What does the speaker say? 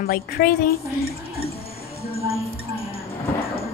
Like crazy.